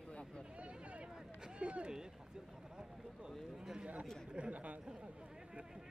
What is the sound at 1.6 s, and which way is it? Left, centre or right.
Speech, right.